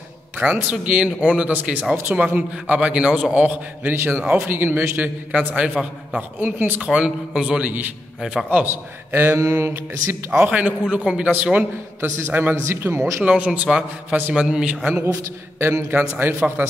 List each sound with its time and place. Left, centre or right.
0.4 s a man's voice: centre
8.5 s speech: right
10.3 s a man's voice: centre
12.0 s speech: right
13.0 s a man's voice: centre
15.6 s speech: right